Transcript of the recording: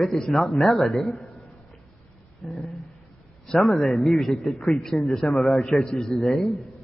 It's not melody. Some of the music that creeps into some of our churches today.